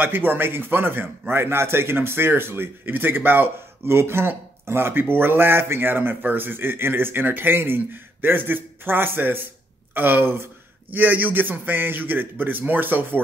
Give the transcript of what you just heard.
Like people are making fun of him, right? Not taking him seriously. If you think about Lil Pump, a lot of people were laughing at him at first. It's entertaining. There's this process of, yeah, you'll get some fans, you get it, but it's more so for